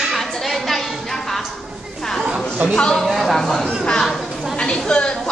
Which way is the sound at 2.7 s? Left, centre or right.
Centre.